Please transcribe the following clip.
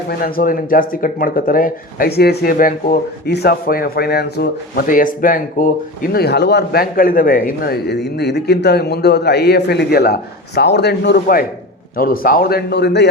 Finance ಅವರು ಇನ್ನು ಜಾಸ್ತಿ ಕಟ್ ಮಾಡ್ಕೋತಾರೆ. ICICI bank, ESAF finance ಮತ್ತು ಎಸ್ ಬ್ಯಾಂಕು, ಇನ್ನು ಹಲವಾರು ಬ್ಯಾಂಕ್ಗಳಿದ್ದಾವೆ. ಇನ್ನು ಇದಕ್ಕಿಂತ ಮುಂದೆ ಹೋದರೆ IIFL ಇದೆಯಲ್ಲ, 1800 ರೂಪಾಯಿ ಅವ್ರದ್ದು, 1800ರಿಂದ.